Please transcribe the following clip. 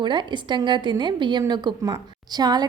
కూడా ఇష్టంగా తినే బియ్యం నూక ఉప్మా. చాలా.